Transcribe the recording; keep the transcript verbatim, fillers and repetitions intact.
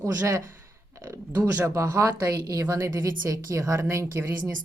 Уже дуже багато, і вони, дивіться, які гарненькі в різні.